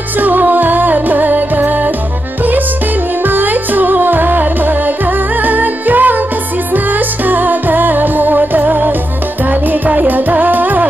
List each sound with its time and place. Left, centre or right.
0.2 s music: right
3.3 s music: right
7.2 s music: right